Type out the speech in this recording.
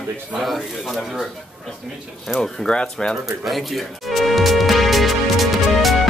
Nice to meet you. Hey, well, congrats, man. Thank you.